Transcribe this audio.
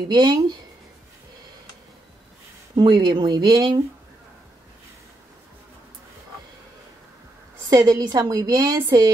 Bien. Muy bien, muy bien. Se desliza muy bien, se